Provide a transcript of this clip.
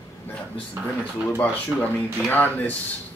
Now, Mr. Dennis, what about you? I mean, beyond this,